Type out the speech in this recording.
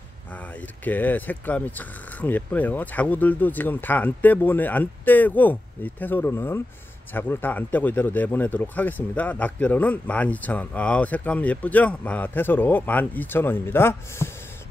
아, 이렇게 색감이 참 예쁘네요. 자구들도 지금 다 안 떼고, 이 테소로는 자구를 다 안 떼고 이대로 내보내도록 하겠습니다. 낱개로는 12,000원. 아, 색감 예쁘죠? 테소로 12,000원입니다.